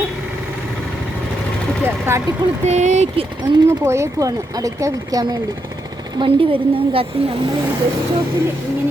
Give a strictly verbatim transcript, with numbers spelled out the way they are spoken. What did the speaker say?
കാട്ടിക്കുളത്തേക്ക് അങ്ങ് പോയേക്കുവാണ് അടയ്ക്ക വിൽക്കാൻ വേണ്ടി. വണ്ടി വരുന്നതും കാത്ത് നമ്മൾ ഈ ബസ് സ്റ്റോപ്പിൽ ഇങ്ങനെ.